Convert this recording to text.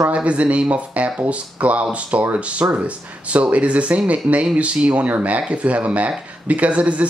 Drive is the name of Apple's cloud storage service. So it is the same name you see on your Mac if you have a Mac, because it is the